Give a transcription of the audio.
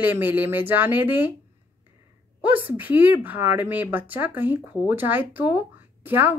मेले में जाने दें। उस भीड़ भाड़ में बच्चा कहीं खो जाए तो क्या।